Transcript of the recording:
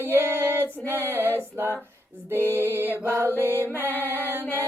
Яєць несла, здибали мене.